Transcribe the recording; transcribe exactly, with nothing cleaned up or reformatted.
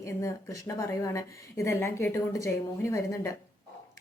എന്ന് കൃഷ്ണ പറയുവാണ്. ഇതെല്ലാം കേട്ടുകൊണ്ട് ജയമോഹിനി വരുന്നുണ്ട്.